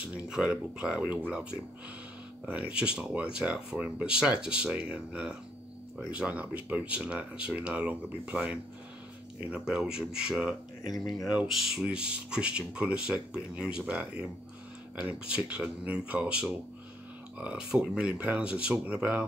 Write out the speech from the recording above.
An incredible player. We all loved him. And it's just not worked out for him. But sad to see. And he's hung up his boots and that, so he'll no longer be playing in a Belgium shirt. Anything else is Christian Pulisic, bit of news about him, and in particular Newcastle. £40 million they're talking about.